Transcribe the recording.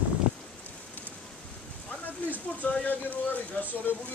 ანაკლიის პორტს აი აგერ რო არის გასწორებული.